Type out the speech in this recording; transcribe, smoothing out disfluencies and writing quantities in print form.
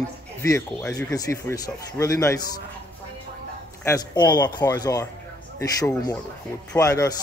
Vehicle, as you can see for yourself. It's really nice, as all our cars are in Showroom Auto. We pride